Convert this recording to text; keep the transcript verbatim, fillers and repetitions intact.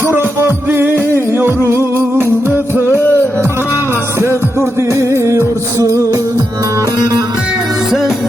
Duramam diyorum Efe, sen dur diyorsun. Sen.